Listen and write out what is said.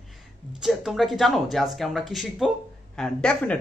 তোমরা কি জানো যে আজকে আমরা কি শিখবো? হ্যাঁ, ডেফিনেটলি।